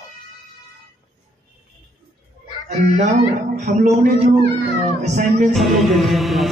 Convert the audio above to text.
And now हम लोगों ने जो असाइनमेंट्स हम लोग देते हैं।